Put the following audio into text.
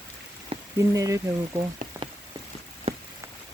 인내를 배우고.